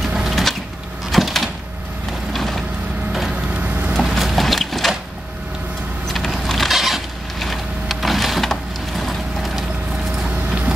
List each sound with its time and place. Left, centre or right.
0.1 s a sound: centre
1.1 s door: centre
2.3 s vehicle: centre
3.3 s wood: right
3.9 s wood: centre
6.1 s vehicle: centre